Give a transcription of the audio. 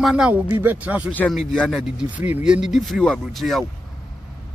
Na obi bɛtena social media na didi free no, yɛn didi free wɔ aburokyire awo.